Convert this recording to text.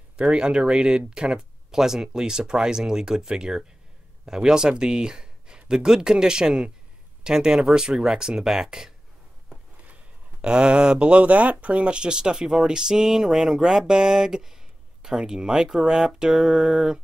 Very underrated, kind of pleasantly, surprisingly good figure. We also have the good condition 10th anniversary Rex in the back. Below that, pretty much just stuff you've already seen. Random grab bag, Carnegie Microraptor.